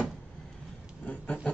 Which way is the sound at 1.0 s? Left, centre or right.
Centre.